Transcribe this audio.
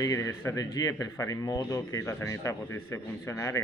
Delle strategie per fare in modo che la sanità potesse funzionare.